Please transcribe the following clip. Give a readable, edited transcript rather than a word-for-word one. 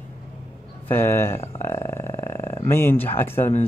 ف ما ينجح أكثر من.